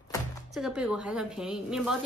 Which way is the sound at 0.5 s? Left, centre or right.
Centre.